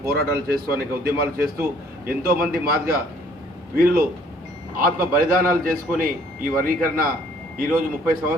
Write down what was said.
పోరాటాలు చేస్తూ, అనేక ఉద్యమాలు చేస్తూ ఎంతోమంది మాదిగ వీరులు ఆత్మ బలిదానాలు చేసుకొని ఈ వర్గీకరణ ఈరోజు 30 సంవత్సరాలు.